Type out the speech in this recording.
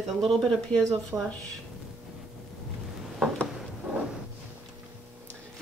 A little bit of Piezoflush.